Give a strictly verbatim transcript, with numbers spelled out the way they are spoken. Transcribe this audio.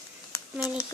Me elegí.